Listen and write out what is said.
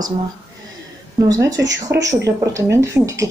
Ну, знаете, очень хорошо для апартаментов. Они такие.